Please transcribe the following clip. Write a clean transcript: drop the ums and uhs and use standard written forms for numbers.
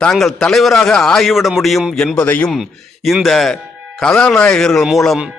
தாங்கள் தலைவராக ஆகிவிட முடியும் என்பதையும் இந்த கதாநாயகர்கள் மூலம்